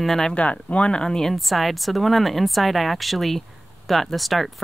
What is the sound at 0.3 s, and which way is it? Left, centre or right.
Speech, left.